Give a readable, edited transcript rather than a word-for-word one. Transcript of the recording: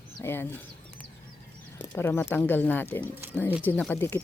Ayan. Para matanggal natin. Medyo nakadikit.